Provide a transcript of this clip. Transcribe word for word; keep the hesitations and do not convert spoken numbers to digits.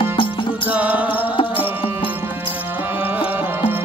जुदा हो गया।